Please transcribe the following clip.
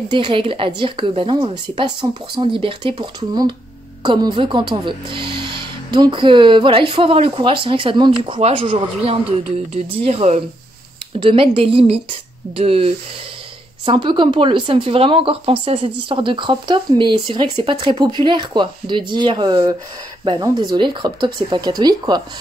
Des règles, à dire que bah non, c'est pas 100% liberté pour tout le monde comme on veut, quand on veut. Donc voilà, il faut avoir le courage, c'est vrai que ça demande du courage aujourd'hui, hein, de dire, de mettre des limites, de... C'est un peu comme pour le... Ça me fait vraiment encore penser à cette histoire de crop top, mais c'est vrai que c'est pas très populaire, quoi, de dire bah non, désolé, le crop top, c'est pas catholique, quoi.